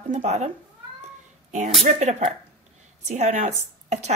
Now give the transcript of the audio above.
And the bottom, and rip it apart. See how now it's attached?